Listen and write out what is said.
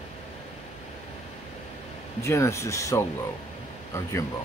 Genesis solo of Jimbo.